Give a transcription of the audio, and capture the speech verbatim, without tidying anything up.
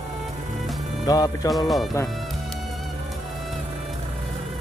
Đó bây cho nó lo con.